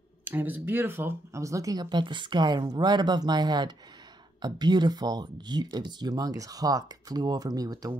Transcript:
And it was beautiful. I was looking up at the sky, and right above my head, a beautiful, it was humongous hawk flew over me with the